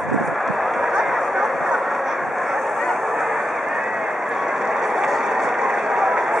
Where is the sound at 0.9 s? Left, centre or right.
Centre.